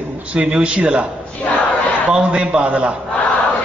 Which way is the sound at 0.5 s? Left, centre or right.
Right.